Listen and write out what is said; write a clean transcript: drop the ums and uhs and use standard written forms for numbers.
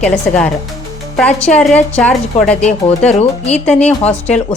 ಕೆಲಸಗಾರ. ಪ್ರಾಚಾರ್ಯ ಚಾರ್ಜ್ ಕೊಡದೆ ಹೋದರೂ ಈತನೇ ಹಾಸ್ಟೆಲ್.